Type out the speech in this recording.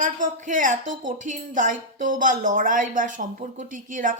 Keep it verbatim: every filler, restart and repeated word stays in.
পক্ষে এত কঠিন দায়িত্ব বা লড়াই বা সম্পর্ক টিকিয়ে রাখা।